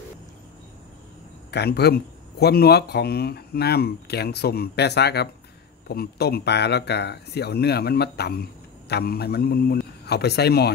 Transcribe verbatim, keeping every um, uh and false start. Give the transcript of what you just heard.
การเพิ่มความนัวของน้ำแกงส้มแป๊ะซะครับ ผมต้มปลาแล้วก็สิเอาเนื้อมันมาตำตำให้มันมุนๆเอาไปใส่หม้อ